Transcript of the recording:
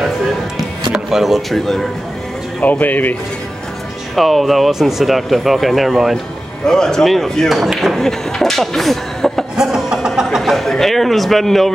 You're gonna find a little treat later. Oh, baby. Oh, that wasn't seductive. Okay, never mind. All right, you. Aaron was bending over.